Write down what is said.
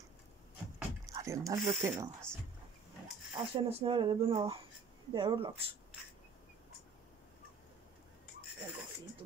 Herregud, nervepirrende. Altså. Jeg kjenner snøret, det begynner å Det er ødelagt. Det går fint.